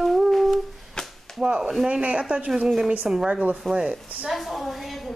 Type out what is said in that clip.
Well, Nene, I thought you was gonna give me some regular flats. That's all I have.